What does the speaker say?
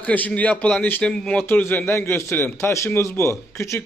Bakın şimdi yapılan işlemi bu motor üzerinden gösterelim. Taşımız bu. Küçük.